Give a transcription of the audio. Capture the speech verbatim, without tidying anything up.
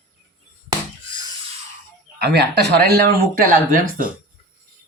আমি একটা সরাই নিলে আমার মুখটা লাগবে, জানিস তো।